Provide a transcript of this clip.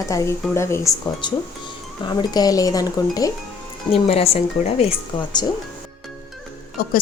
తరిగి కూడా వేసుకోవచ్చు. మామిడికాయ లేదనుకుంటే నిమ్మరసం కూడా వేసుకోవచ్చు. ఒక